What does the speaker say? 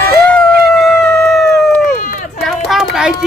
阳光白。